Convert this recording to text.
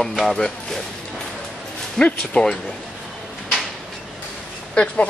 On nää vehkeet. Nyt se toimii. Eiks mä?